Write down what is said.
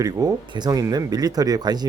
그리고 개성 있는 밀리터리에 관심.